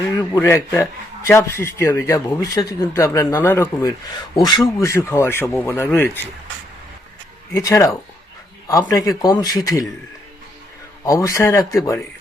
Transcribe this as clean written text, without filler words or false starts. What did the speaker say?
উপরে একটা চাপ সৃষ্টি হবে, যা ভবিষ্যতে কিন্তু আপনার নানা রকমের অসুখ বিসুখ হওয়ার সম্ভাবনা রয়েছে। এছাড়াও আপনাকে কম শিথিল অবস্থায় রাখতে পারে।